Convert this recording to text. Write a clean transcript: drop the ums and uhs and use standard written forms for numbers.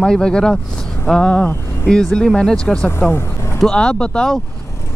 वगैरह easily manage कर सकता हूँ। तो आप बताओ।